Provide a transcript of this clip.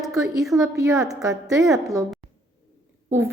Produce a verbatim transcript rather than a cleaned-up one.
І хлоп'ятка тепло. У.